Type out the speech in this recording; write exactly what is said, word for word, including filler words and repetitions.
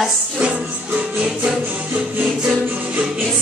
Tú y tú y tú.